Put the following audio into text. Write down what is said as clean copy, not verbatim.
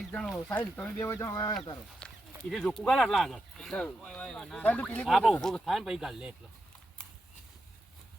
એક જણો સાહિલ, તમે બે જણો આવ્યા તારો. એથી જોકું ગાલ આટલા આગળ. સાહિલ, તું પેલી હા, પણ ઊભો થાય ને પછી ગાલ લે એટલે.